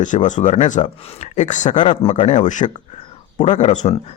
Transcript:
सेवा सुधारण्याचा एक सकारात्मक आणि आवश्यक पुढाकार असून.